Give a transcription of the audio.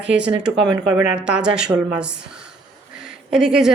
খেয়েছেন একটু কমেন্ট করবেন। আর তাজা শোল মাছ। এদিকে যে।